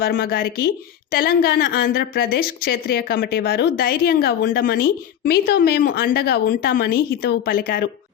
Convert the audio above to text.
వర్మ గారికి తెలంగాణ ఆంధ్రప్రదేశ్ క్షేత్రీయ కమిటీ వారు ధైర్యంగా ఉండమని, మీతో మేము అండగా ఉంటామని హితవు పలికారు.